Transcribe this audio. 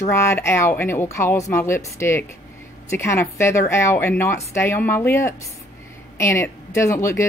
Dried out, and it will cause my lipstick to kind of feather out and not stay on my lips, and it doesn't look good.